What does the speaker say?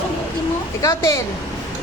Ikaw, Tin.